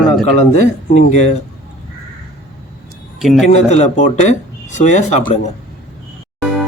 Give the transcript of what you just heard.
கலந்து நீங்கள் கிண்ணத்தில் போட்டு சுவையாக சாப்பிடுங்க.